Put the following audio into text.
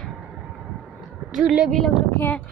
झूले भी लग रखे हैं।